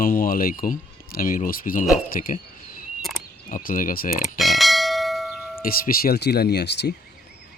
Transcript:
আসসালামু আলাইকুম। আমি রোজ পিজন লফট থেকে আপনাদের কাছে একটা স্পেশাল চিলা নিয়ে আসছি।